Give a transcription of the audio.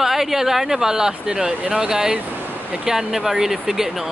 Ideas are never lost, you know, guys. You can never really forget nothing.